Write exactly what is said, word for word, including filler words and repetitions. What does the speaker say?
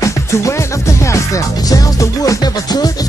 To ran up the house down. Sounds the wood never turned.